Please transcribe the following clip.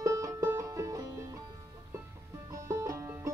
(no speech)